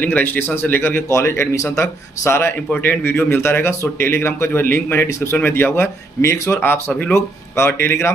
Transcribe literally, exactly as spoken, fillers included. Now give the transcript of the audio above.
Registration से लेकर के कॉलेज एडमिशन तक सारा इंपॉर्टेंट वीडियो मिलता रहेगा। सो टेलीग्राम का जो है लिंक मैंने डिस्क्रिप्शन में दिया हुआ है, मेक श्योर आप सभी लोग टेलीग्राम।